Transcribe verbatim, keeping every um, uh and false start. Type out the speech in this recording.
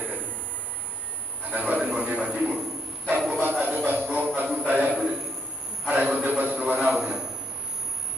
Kadi anan waɗe noon nema timmuɗo sabu ko mbaɗɗa dépense ɗo a suuta yaltude, haray on dépense ɗo wona o nema.